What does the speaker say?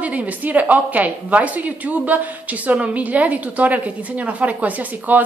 Da investire, ok, vai su YouTube, ci sono migliaia di tutorial che ti insegnano a fare qualsiasi cosa.